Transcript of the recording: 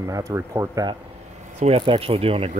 I have to report that. So we have to actually do an agreement.